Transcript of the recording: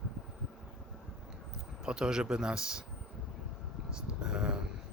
Po to, żeby nas